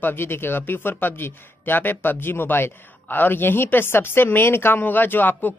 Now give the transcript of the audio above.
PUBG दिखेगा, P for PUBG, तो यहाँ पे पबजी मोबाइल। और यहीं पे सबसे मेन काम होगा जो आपको।